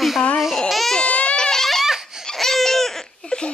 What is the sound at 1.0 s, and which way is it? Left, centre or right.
Baby cry, left.